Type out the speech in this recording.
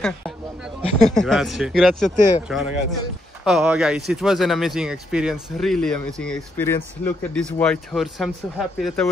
Grazie. Grazie a te. Ciao ragazzi. Oh guys, it was an amazing experience, really amazing experience. Look at this white horse. I'm so happy that I was